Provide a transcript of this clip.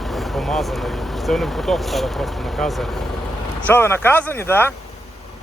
Помазано. Це вони в куток стали просто наказані. Що, ви наказані, да?